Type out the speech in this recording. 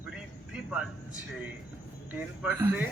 বৃদ্ধি পাচ্ছে 10%।